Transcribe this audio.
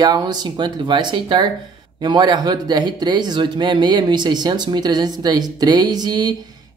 1150 ele vai aceitar. Memória RAM DDR3, 1866, 1600, 1333 e